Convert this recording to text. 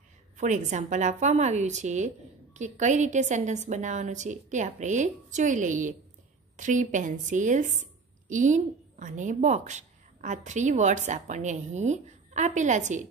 For example આપવામાં આવ્યું છે કે કઈ રીતે સેન્ટેન્સ બનાવવાનું છે તે આપણે જોઈ લઈએ. Three pencils in અને બોક્સ, આ થ્રી વર્ડ્સ આપણને અહીં આપેલા છે.